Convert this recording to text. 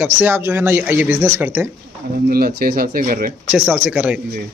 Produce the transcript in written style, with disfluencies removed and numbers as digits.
कब से आप जो है ना ये बिज़नेस करते हैं? अल्हम्दुलिल्लाह 6 साल से कर रहे हैं। 6 साल से कर रहे हैं। जी।